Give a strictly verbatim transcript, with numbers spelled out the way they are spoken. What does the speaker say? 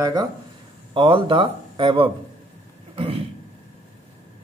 आएगा? All the above.